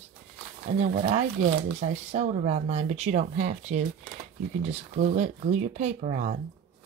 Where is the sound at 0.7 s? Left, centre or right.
Right.